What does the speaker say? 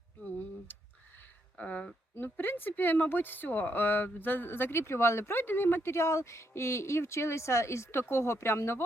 Ну, в принципі, мабуть, все. Закріплювали пройдений матеріал і вчилися із такого прям нового.